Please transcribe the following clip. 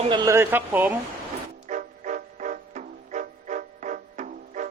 กันเลยครับผม